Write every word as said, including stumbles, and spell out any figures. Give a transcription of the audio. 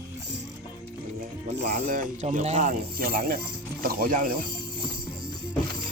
หวานหวานๆเลย จมแล้ว เกี่ยวข้างเกี่ยวหลังเนี่ยตะขอยาวเลยวะ